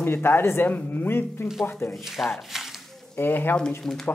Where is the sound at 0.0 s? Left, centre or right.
Left.